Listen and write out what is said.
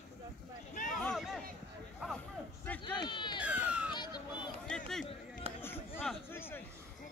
Get deep.